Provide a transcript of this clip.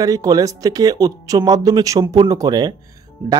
College থেকে উচ্চ মাধ্যমিক সম্পূর্ণ করে।